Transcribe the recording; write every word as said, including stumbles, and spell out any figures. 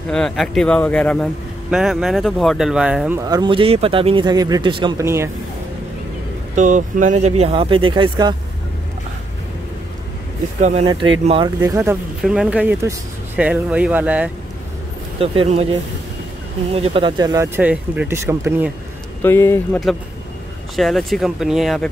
Activa वगैरह में। मैं मैंने तो बहुत डलवाया है और मुझे ये पता भी नहीं था कि ब्रिटिश कंपनी है। तो मैंने जब यहाँ पे देखा इसका इसका मैंने ट्रेडमार्क देखा, तब फिर मैंने कहा ये तो शेल वही वाला है। तो फिर मुझे मुझे पता चला अच्छा ये ब्रिटिश कंपनी है। तो ये मतलब शेल अच्छी कंपनी है यहाँ पे।